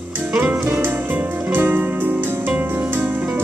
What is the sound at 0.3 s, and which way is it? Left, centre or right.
Music, right.